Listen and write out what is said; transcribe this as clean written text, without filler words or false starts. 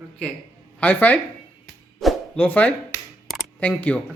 Okay. High five, low five, thank you.